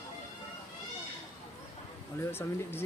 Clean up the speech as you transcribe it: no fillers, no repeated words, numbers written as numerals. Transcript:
Oleh sami di.